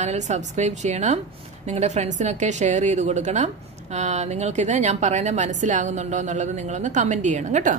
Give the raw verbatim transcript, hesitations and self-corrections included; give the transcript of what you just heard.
Channel subscribe ചെയ്യണം, നിങ്ങളുടെ ഫ്രണ്ട്സിനൊക്കെ ഷെയർ ചെയ്ത് കൊടുക്കണം. നിങ്ങൾക്കിത് ഞാൻ പറയുന്നത് മനസ്സിലാകുന്നുണ്ടോ എന്നുള്ളത് നിങ്ങളൊന്ന് കമൻറ്റ് ചെയ്യണം കേട്ടോ.